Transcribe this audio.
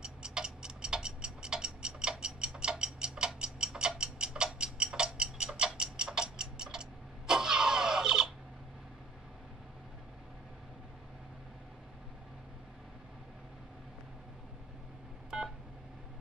(no speech)